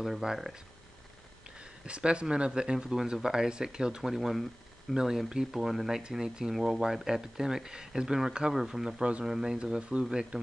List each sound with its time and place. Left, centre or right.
0.0 s speech: centre
1.9 s speech: right